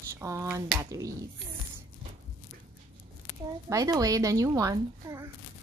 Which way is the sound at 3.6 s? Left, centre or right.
Centre.